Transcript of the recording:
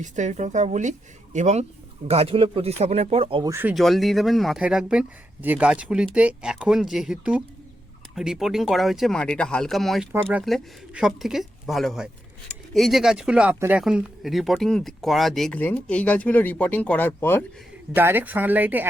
বিস্তারিতটা বলি। এবং গাছগুলো প্রতিস্থাপনের পর অবশ্যই জল দিয়ে দেবেন। মাথায় রাখবেন যে গাছগুলিতে এখন যেহেতু রিপোর্টিং করা হয়েছে, মাটিটা হালকা ময়েস্ট ভাব রাখলে সবথেকে ভালো হয়। এই যে গাছগুলো আপনারা এখন রিপোর্টিং করা দেখলেন, এই গাছগুলো রিপোর্টিং করার পর ডাইরেক্ট সানলাইটে।